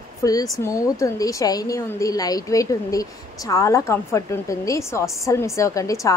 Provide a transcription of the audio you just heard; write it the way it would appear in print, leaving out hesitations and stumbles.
Full smooth ఉంది, shiny ఉంది, light weight ఉంది, చాలా కంఫర్ట్ ఉంటుంది. సో అస్సలు మిస్ అవ్వకండి. చాలా.